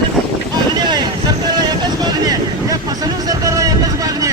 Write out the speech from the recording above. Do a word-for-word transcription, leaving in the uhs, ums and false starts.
मागणी आहे, सरकारला एकच मागणी आहे, या फसवणूक सरकारला एकच मागणी आहे.